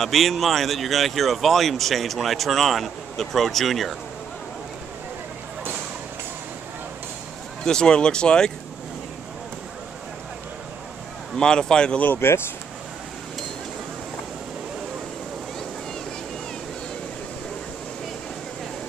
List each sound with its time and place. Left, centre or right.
0.0 s speech: centre
7.6 s speech: centre
11.3 s speech: centre
12.2 s speech: left